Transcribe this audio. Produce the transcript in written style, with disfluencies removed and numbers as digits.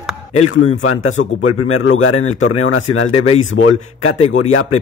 El Club Infantas ocupó el primer lugar en el Torneo Nacional de Béisbol, categoría